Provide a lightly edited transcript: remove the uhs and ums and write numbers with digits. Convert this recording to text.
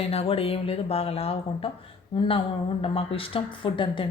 అయినా కూడా ఏం లేదు, బాగా లావుకుంటాం. మాకు ఇష్టం ఫుడ్ అంతే.